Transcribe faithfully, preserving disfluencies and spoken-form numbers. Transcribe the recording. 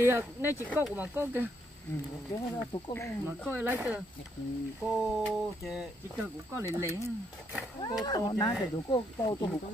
Này chỉ có của mà có kìa. Ừ, cái này tụi cô mà có lấy cơ. Cô chế chỉ cần cũng có lấy lấy. Cô to ná thì tụi cô to tụi.